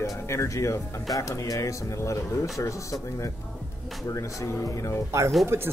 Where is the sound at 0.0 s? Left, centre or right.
Left.